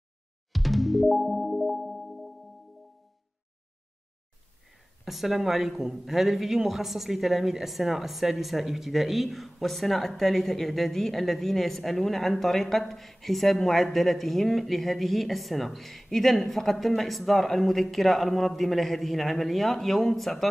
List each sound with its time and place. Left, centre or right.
0.5 s music: centre
4.6 s a man's voice: centre